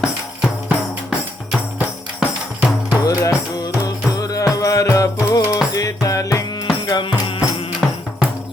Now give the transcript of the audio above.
సురగురు సురవర పూజితలింగం.